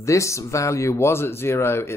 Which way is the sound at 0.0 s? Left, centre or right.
Left.